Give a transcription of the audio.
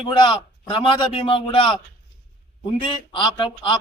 కూడా ప్రమాద బీమా కూడా ఉంది. ఆ.